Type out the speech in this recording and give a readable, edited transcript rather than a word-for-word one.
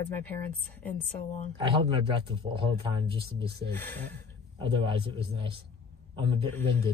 My parents in so long. I held my breath the whole time just to be safe, but otherwise it was nice. I'm a bit winded.